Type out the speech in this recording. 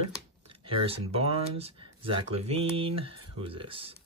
Harrison Barnes, Zach LaVine. Who is this?